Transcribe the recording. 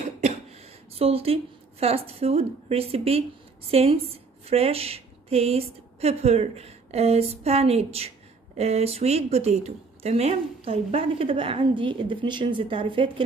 Salty، fast food، recipe، sense، fresh، taste، pepper، spinach، sweet potato. تمام. طيب، بعد كده بقى عندي ال definitions، التعريفات.